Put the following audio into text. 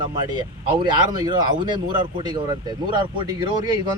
ಮಾಡಿ. ಅವ್ರು ಯಾರನ್ನೂ ಇರೋ ಅವನೇ ನೂರಾರು ಕೋಟಿಗೆ ಅವರಂತೆ, ನೂರಾರು ಕೋಟಿಗೆ ಇರೋರಿಗೆ ಇದೊಂದು.